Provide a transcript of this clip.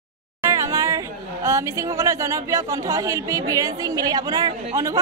আমাৰ মিচিংসকলৰ জনপ্ৰিয় কণ্ঠশিল্পী বীৰেন সিং মিলি, আপোনাৰ অনুভৱ?